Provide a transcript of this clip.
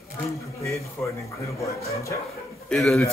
Being prepared for an incredible adventure.